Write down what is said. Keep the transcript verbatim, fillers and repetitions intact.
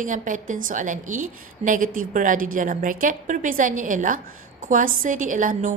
Dengan pattern soalan E, negatif berada di dalam bracket, perbezaannya ialah kuasa dia ialah nombor.